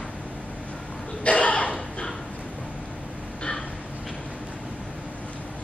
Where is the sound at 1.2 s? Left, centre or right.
Left.